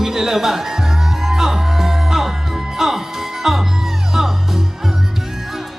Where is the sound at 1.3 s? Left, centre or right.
Centre.